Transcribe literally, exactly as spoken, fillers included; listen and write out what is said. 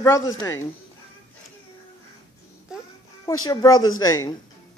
Brother's name? What's your brother's name?